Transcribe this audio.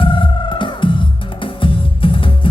(no speech)